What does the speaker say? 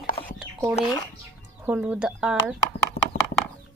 করে হলুদ আর।